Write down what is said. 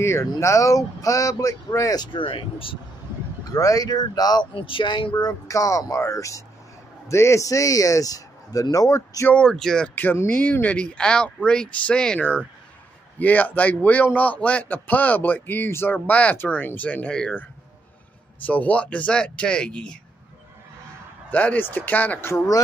Here, no public restrooms. Greater Dalton Chamber of Commerce. This is the North Georgia Community Outreach Center. Yeah, they will not let the public use their bathrooms in here. So what does that tell you? That is the kind of corruption.